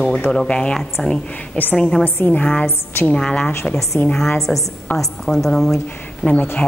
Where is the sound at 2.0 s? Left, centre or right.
Left.